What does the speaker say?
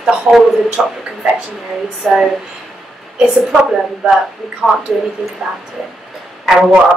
The whole of the chocolate confectionery, so it's a problem, but we can't do anything about it. And what